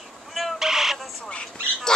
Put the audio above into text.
No, that's all right.